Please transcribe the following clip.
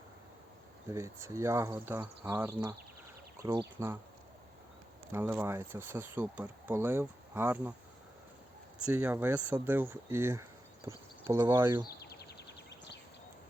Дивіться, ягода гарна, крупна, наливається, все супер. Полив гарно. Ці я висадив і поливаю.